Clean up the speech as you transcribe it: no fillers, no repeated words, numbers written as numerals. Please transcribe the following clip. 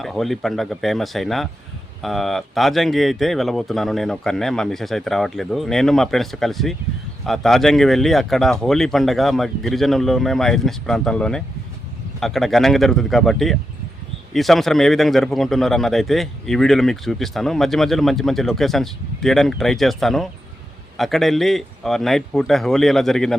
హోలీ పండగ ఫేమస్ అయిన తాజంగి అయితే వెళ్ళబోతున్నాను. నేను ఒక్కనే, మా మిసెస్ అయితే రావట్లేదు. నేను మా ఫ్రెండ్స్ కలిసి ఆ తాజంగి వెళ్ళి అక్కడ హోలీ పండగ మా గిరిజనుల్లోనే, మా ఏజెన్సీ ప్రాంతంలోనే అక్కడ ఘనంగా జరుగుతుంది కాబట్టి ఈ సంవత్సరం ఏ విధంగా జరుపుకుంటున్నారు అన్నది అయితే ఈ వీడియోలో మీకు చూపిస్తాను. మధ్య మధ్యలో మంచి మంచి లొకేషన్స్ తీయడానికి ట్రై చేస్తాను. అక్కడ వెళ్ళి నైట్ పూట హోలీ ఎలా జరిగింది.